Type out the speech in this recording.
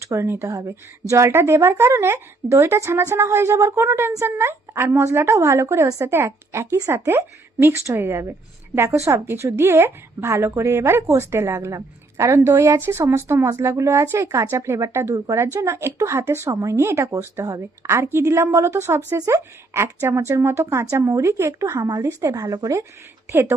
করে নিতে হবে। জলটা দেবার কারণে দইটা ছানা ছানা হয়ে যাবার কোনো টেনশন নাই, আর মশলাটাও ভালো করে ওর সাথে একই সাথে মিক্সড হয়ে যাবে। দেখো সব কিছু দিয়ে ভালো করে এবারে কষতে লাগলাম, কারণ দই আছে, সমস্ত মশলাগুলো আছে, এই কাঁচা ফ্লেভারটা দূর করার জন্য একটু হাতে সময় নিয়ে এটা কষতে হবে। আর কি দিলাম বলো তো সবশেষে? 1 চামচের মতো কাঁচা মৌরিকে একটু হামাল দিস্তে ভালো করে থেতো।